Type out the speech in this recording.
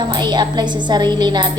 Ay apply sa sarili natin.